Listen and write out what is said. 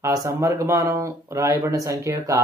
ఆ సంవర్గమానం రాయబడిన సంఖ్య యొక్క